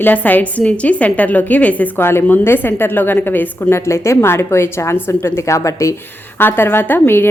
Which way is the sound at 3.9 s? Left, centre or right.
Left.